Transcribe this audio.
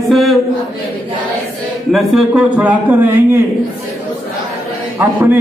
से नशे को छुड़ाकर रहेंगे। अपने।